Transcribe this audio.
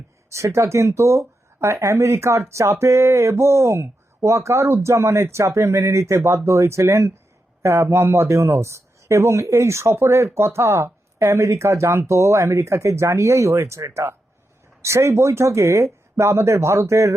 সেটা কিন্তু আমেরিকার চাপে এবং ওয়াকারুজ্জামানের চাপে মেনে নিতে বাধ্য হয়েছিলেন মোহাম্মদ ইউনূস। এবং এই সফরের কথা আমেরিকা জানতো, আমেরিকাকে জানিয়েই হয়েছে এটা। সেই বৈঠকে আমাদের ভারতের